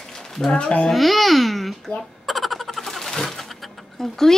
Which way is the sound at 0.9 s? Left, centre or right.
Centre.